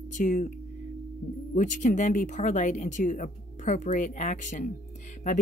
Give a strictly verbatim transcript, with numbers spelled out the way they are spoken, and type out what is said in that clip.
to which can then be parlayed into appropriate action. By